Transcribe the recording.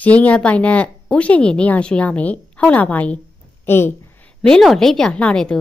ရေငန်ပိုင်နဲ့ဦးရှင်ကြီးနေရာယူရမယ်ဟုတ်လားပါကြီး။အေးမင်းလိုလိပ်ပြလှတဲ့သူ။